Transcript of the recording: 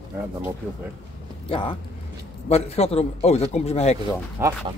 Ja, dan loopt hij ook weg. Ja, maar het gaat erom... Oh, daar komen ze met hekken aan. Haha.